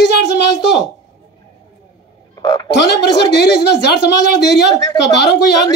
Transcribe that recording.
जाट समाज तो। थाने प्रेशर दे रही है ना, जाट समाज वाला दे रही है, का बाहरों कोई आन।